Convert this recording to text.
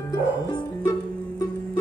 Você.